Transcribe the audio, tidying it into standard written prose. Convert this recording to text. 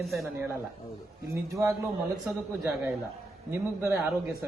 ಅಂತ ನಾನು ಹೇಳಲ್ಲ. ಇಲ್ಲಿ ನಿಜವಾಗ್ಲೂ ಮಲಗ್ಸೋದಕ್ಕೂ ಜಾಗ ಇಲ್ಲ. ನಿಮಗ್ ಬೇರೆ ಆರೋಗ್ಯ ಸರಿ.